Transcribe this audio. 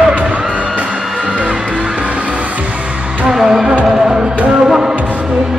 Araw-araw ikaw ang gusto.